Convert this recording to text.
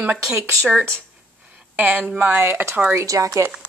My cake shirt and my Atari jacket.